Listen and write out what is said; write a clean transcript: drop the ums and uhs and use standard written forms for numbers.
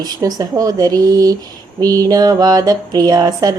विष्णुसहोदरी वीणावादप्रिया।